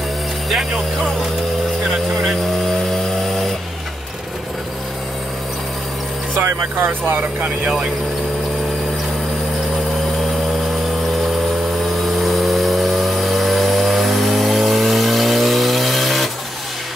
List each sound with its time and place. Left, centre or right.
6.4 s speech: right
12.1 s vehicle: centre